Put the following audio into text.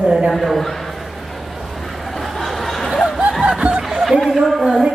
อดำดง และจะยกเธอให้